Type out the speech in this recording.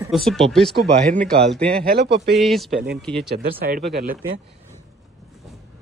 दोस्तों पपीज को बाहर निकालते हैं। हेलो पपीज, पहले इनकी ये चादर साइड पे कर लेते हैं।